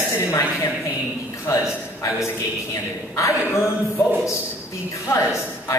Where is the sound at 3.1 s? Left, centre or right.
Left.